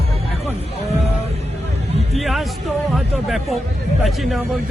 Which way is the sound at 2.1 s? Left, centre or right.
Centre.